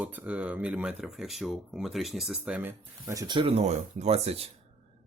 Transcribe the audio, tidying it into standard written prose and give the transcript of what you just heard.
мм, якщо у метричній системі. Значить, шириною 20.